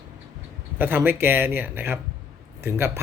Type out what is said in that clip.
ก็ทำให้แกเนี่ยนะครับ ถึงกับ